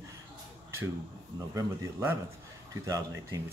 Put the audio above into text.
To November the 11th, 2018, which